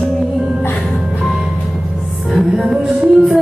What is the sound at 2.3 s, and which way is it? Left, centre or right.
Music, centre.